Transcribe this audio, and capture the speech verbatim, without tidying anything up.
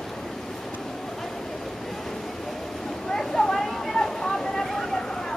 Marissa, why don't you get up top and everyone gets on that